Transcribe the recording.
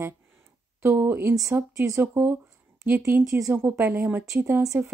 तो इन सब चीज़ों को, ये तीन चीज़ों को पहले हम अच्छी तरह से।